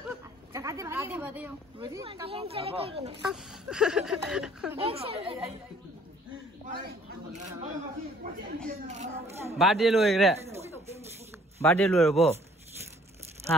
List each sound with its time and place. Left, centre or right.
0.5 s speech: centre
3.3 s speech: centre
4.7 s speech: centre
8.6 s a child's voice: right
9.6 s speech: centre
11.6 s speech: centre